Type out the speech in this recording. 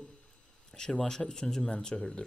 Şirvanşah 3-cü Mənçöhürdür.